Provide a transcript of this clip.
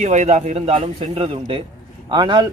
வயதாக இருந்தாலும் சென்றதுண்டு. ஆனால்